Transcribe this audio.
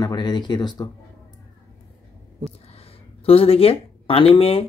पड़ेगा। देखिए दोस्तों, तो दोस्तों देखिए पानी में।